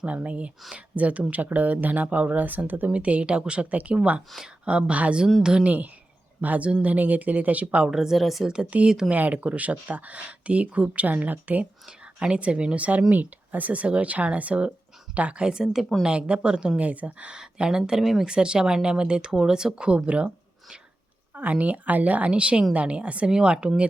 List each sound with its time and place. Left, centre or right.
0.0 s speech: right
6.4 s speech: right
7.9 s speech: centre
9.1 s speech: right
11.9 s speech: centre
18.3 s speech: centre
21.3 s speech: right